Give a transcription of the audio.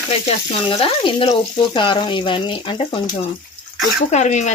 Fry చేస్తున్నాను కదా, ఇందులో ఉప్పు కారం ఇవన్నీ, అంటే కొంచెం ఉప్పు కారం ఇవన్నీ.